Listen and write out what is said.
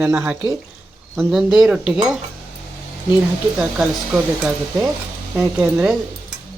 ಹಾಕಿ ಒಂದೊಂದೇ ರೊಟ್ಟಿಗೆ ನೀರು ಹಾಕಿ ಕಲಿಸ್ಕೋಬೇಕಾಗುತ್ತೆ. ಯಾಕೆಂದರೆ.